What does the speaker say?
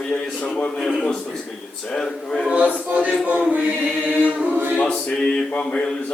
Твоєї Соборної Апостольської Церкви. Господи, помилуй. Спаси і помилуй.